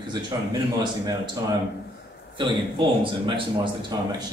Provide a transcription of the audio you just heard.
Because they're trying to minimise the amount of time filling in forms and maximise the time actually.